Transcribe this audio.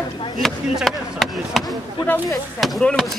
निस्किन्छ क्या। उठाउने।